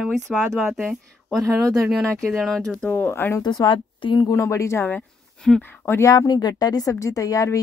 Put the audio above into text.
वही स्वाद बात है। और हरो धनियो नाखी देणो जो तो अणु तो स्वाद 3 गुणो बढ़ी जावे। और या अपनी गट्टा री सब्जी तैयार हुई।